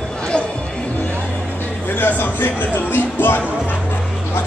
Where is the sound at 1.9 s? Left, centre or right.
Left.